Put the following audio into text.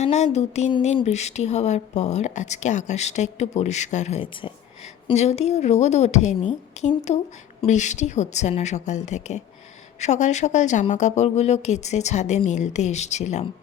টানা 2-3 দিন বৃষ্টি হওয়ার পর আজকে আকাশটা একটু পরিষ্কার হয়েছে। যদিও রোদ ওঠেনি, কিন্তু বৃষ্টি হচ্ছে না সকাল থেকে। সকাল সকাল জামা কাপড়গুলো কেচে ছাদে মেলতে এসছিলাম।